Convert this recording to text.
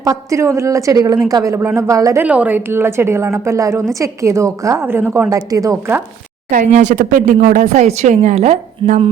10 രൂപ മുതലുള്ള ചെടികൾ നിങ്ങൾക്ക് അവൈലബിൾ ആണ്. വളരെ ലോ റേറ്റിലുള്ള ചെടികളാണ്. അപ്പോൾ എല്ലാവരും ഒന്ന് ചെക്ക് ചെയ്ത് നോക്കുക, അവരൊന്ന് കോൺടാക്ട് ചെയ്ത് നോക്കുക. കഴിഞ്ഞ ആഴ്ചത്തെ പെൻഡിങ് ഓർഡേഴ്സ് അയച്ചു കഴിഞ്ഞാൽ.